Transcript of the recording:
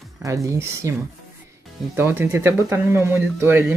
Ali em cima. Então eu tentei até botar no meu monitor ali,